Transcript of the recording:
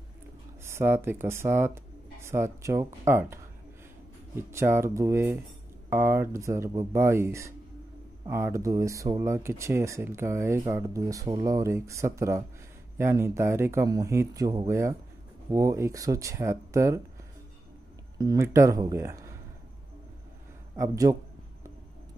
7 1 7, 7 चौक 8, ये 4 दुए 8 ज़रब 22, 8 दुए 16 के 6 हासिल का 1, 8 दुए 16 और 1 17, यानी दायरे का मुहीत जो हो गया वो 176 मीटर हो गया। अब जो